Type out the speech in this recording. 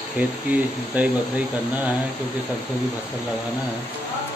खेत की जुताई बखराई करना है क्योंकि सरसों की फसल लगाना है।